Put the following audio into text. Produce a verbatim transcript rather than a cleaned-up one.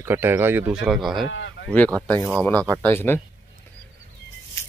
कटेगा, ये दूसरा का है, वे काटेंगे, हमना काटा इसने।